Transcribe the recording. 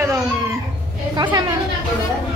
Don, ¿cómo se llama?